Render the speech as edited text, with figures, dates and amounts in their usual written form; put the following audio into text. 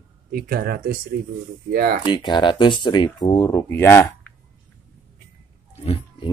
Rp300.000. Rp300.000.